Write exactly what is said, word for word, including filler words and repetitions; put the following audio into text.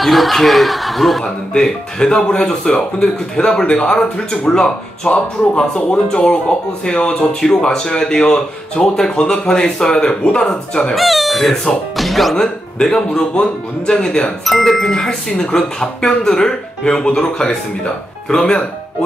이렇게 물어봤는데 대답을 해줬어요. 근데 그 대답을 내가 알아들을 줄 몰라. 저 앞으로 가서 오른쪽으로 꺾으세요. 저 뒤로 가셔야 돼요. 저 호텔 건너편에 있어야 돼요. 못 알아듣잖아요. 그래서 이 강은 내가 물어본 문장에 대한 상대편이 할 수 있는 그런 답변들을 배워보도록 하겠습니다. 그러면